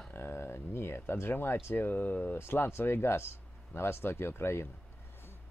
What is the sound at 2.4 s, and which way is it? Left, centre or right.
Speech, left.